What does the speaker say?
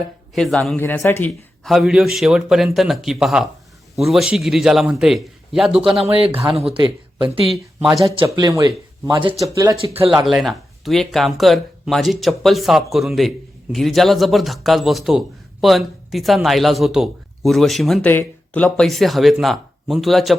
हे जाणून घेण्यासाठी हा व्हिडिओ शेवटपर्यंत नक्की पहा. उर्वशी गिरिजाला म्हणते, या दुकानामुळे घाण होते, पण ती माझ्या चपलेमुळे. माझ्या चपलेला चिखल लागलाय ना, तू एक काम कर, माझी चप्पल साफ करून दे. गिरिजाला जबर धक्काच बसतो, पण तिचा नाईलाज होतो. उर्वशी म्हणते, तुला पैसे हवेत ना, मग तुला.